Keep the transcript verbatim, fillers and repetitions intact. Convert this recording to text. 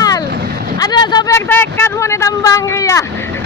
Ada sopir tekad mau tambang ya.